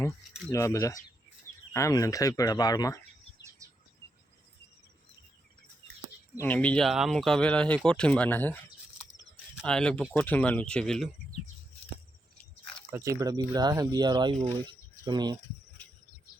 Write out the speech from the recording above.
જો આ બધા આમ ને થઈ પડે બાળમાં. અને બીજા અમુક આવેલા છે કોઠીંબાના છે. આ લગભગ કોઠીંબાનું જ છે પેલું. ચીબડા બીબડા હે, બિયારો આવ્યો હોય ગમે.